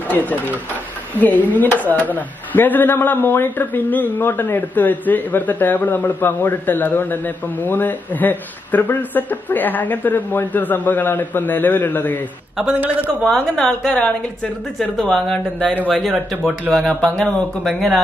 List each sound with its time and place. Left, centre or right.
0.1 s a man's voice: left
12.7 s a man's voice: right
13.3 s a woman's voice: centre
17.1 s a woman's voice: centre